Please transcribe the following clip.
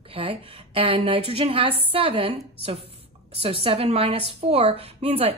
Okay, and nitrogen has 7, so 7 minus 4 means I